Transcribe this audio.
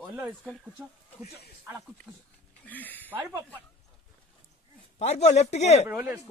ఒళ్ళో వేసుకొని కూర్చో కూర్చో, అలా కూర్చో కూర్చో. పారిపో. పారిపో లెఫ్ట్ కి. ఒళ్ళో వేసుకో.